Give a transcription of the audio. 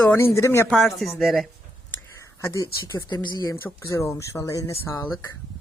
10 indirim yapar sizlere. Hadi çiğ köftemizi yiyelim. Çok güzel olmuş. Vallahi eline sağlık.